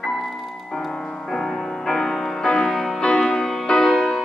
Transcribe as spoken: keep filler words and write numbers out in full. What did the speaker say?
(no speech)